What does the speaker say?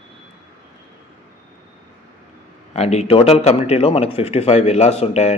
And ఈ total కమ్యూనిటీలో మనకు 55 విల్లాస్ ఉంటాయండి.